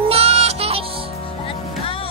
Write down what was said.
Shut up.